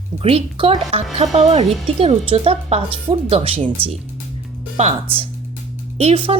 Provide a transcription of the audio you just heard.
Greek god আখ্যা পাওয়া হৃতিকের উচ্চতা 5 ফুট 10 ইঞ্চি। 5। ইরফান।